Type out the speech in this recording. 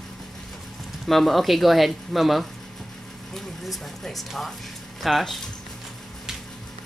Momo. Okay, go ahead. Momo. Made me lose my place. Tosh. Tosh.